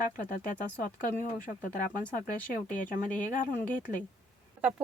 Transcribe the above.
टाकलं तर त्याचा स्वाद कमी होऊ शकतो. तर आपण सगळ्यात शेवटी याच्यामध्ये हे घालून घेतले. आता.